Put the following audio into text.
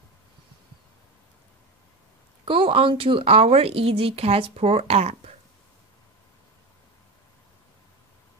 Go on to our EZCast Pro app.